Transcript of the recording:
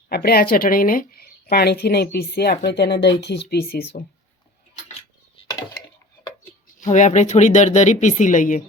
આપણે આ ચટણીને પાણીથી નહીં પીસીએ, આપણે તેને દહીંથી જ પીસીશું. હવે આપણે થોડી દરદરી પીસી લઈએ.